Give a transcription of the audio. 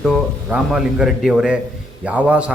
ರಾಮಲಿಂಗಾರೆಡ್ಡಿಯವರೇ, ಯಾವ.